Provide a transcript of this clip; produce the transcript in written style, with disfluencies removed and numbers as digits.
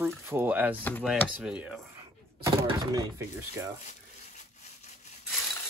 Fruitful as the last video, as far as minifigures go.